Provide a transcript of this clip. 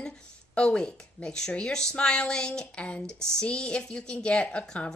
A week. Make sure you're smiling and see if you can get a conversation.